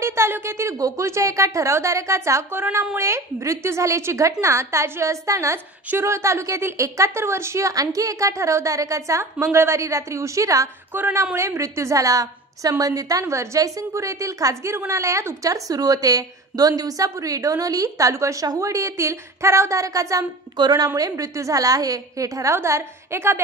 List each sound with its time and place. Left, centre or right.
0.0 s a woman's voice: right
0.7 s a woman's voice: right
10.9 s a woman's voice: right
11.3 s a woman's voice: right
13.2 s a woman's voice: right
20.5 s a woman's voice: right